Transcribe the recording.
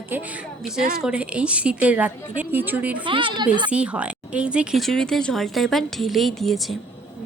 বিশেষ করে এই শীতের রাত্রিরে খিচুড়ির ফিস্ট বেশি হয়। এই যে খিচুড়িতে জলটা এবার ঢেলেই দিয়েছে।